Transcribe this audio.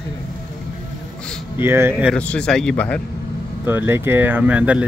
ये air hostess आएगी बाहर तो लेके हमें अंदर ले।